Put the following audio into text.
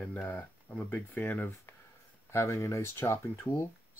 And I'm a big fan of having a nice chopping tool.